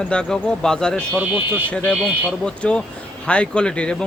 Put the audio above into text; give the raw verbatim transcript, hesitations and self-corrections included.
দেখাবো বাজারের সর্বোচ্চ সেরা এবং সর্বোচ্চ হাই কোয়ালিটির এবং।